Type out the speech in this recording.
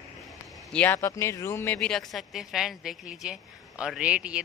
ये आप अपने रूम में भी रख सकते हैं फ्रेंड्स, देख लीजिए। और रेट ये।